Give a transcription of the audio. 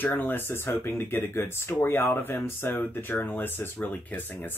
Journalist is hoping to get a good story out of him, so the journalist is really kissing his